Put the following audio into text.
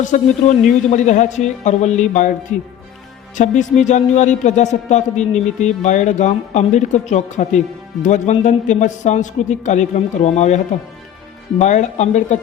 દર્શક મિત્રો, ન્યૂઝ મળી રહ્યા છે અરવલ્લી બાયડથી. 26મી જાન્યુઆરી પ્રજાસત્તાક દિન નિમિત્તે બાયડ ગામ આંબેડકર ચોક ખાતે ધ્વજવંદન તેમજ સાંસ્કૃતિક કાર્યક્રમ કરવામાં આવ્યા હતા. બાયડ આંબેડકર.